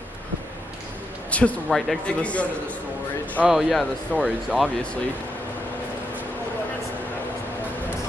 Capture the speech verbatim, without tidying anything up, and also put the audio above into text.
Just right next to the... It can go to the storage. Oh, yeah, the storage, obviously.